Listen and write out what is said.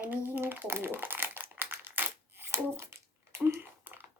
นี่ยิ่งไม่คมอยู่ อุ๊บ